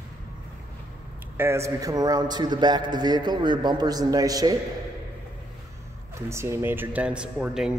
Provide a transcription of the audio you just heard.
As we come around to the back of the vehicle, rear bumper's in nice shape. Didn't see any major dents or dings.